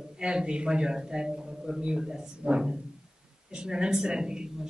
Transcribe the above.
Erdély magyar termék, akkor mi jut eszünkbe? És mivel nem szeretnék itt most